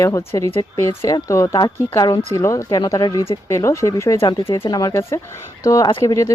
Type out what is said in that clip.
হচ্ছে রিজেক্ট পেয়েছে। তো তার কি কারণ ছিল, কেন তারা রিজেক্ট পেলো সেই বিষয়ে জানতে চেয়েছেন আমার কাছে। তো আজকে ভিডিওতে।